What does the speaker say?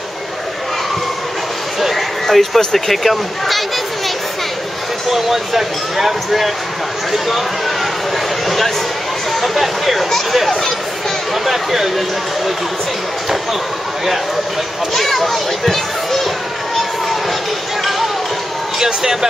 Are you supposed to kick him? That doesn't make sense. 2.1 seconds, your average reaction time. Ready, go? You guys, come back here and do this. Come back here and then like you can see, boom, like that, like up here, like this. You gotta stand back.